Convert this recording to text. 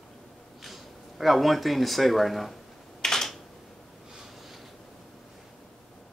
I got one thing to say right now.